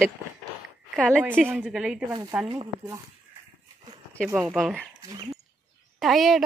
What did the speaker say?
களைச்சி மூஞ்சி கழுவிட்டு கொஞ்சம் தண்ணி குடிக்கலாம். சரி போங்க போங்க. டயர்ட்.